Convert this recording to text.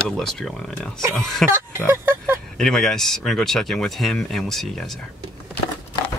The lips going right now. So anyway, guys, we're gonna go check in with him and we'll see you guys there.